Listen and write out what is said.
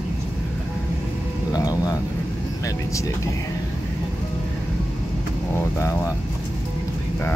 Lauga mea lelei. O taua.